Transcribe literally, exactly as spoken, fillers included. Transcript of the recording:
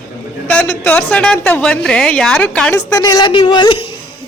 ನಾನು ತೋರ್ಸೋಣ ಅಂತ ಬಂದ್ರೆ ಯಾರು ಕಾಣಿಸ್ತಾನೆ ಇಲ್ಲ ನೀವು ಅಲ್ಲಿ.